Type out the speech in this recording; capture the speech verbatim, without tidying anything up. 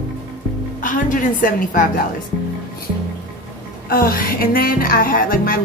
a hundred seventy-five dollars. Uh, and then I had like my